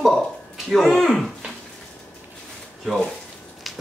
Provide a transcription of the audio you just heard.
봐. 귀여워. 귀여워.